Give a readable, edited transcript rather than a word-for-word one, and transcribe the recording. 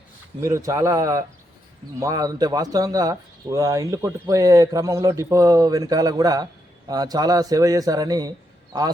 మీరు చాలా అంటే వాస్తవంగా ఇండ్లు కొట్టుకుపోయే క్రమంలో డిపో వెనకాల కూడా చాలా సేవ చేశారని ఆ.